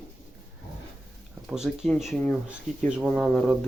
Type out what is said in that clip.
По закінченню, скільки ж вона народила?